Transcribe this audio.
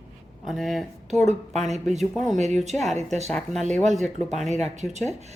અને થોડું પાણી બીજું પણ ઉમેર્યું છે. આ રીતે શાકના લેવલ જેટલું પાણી રાખ્યું છે.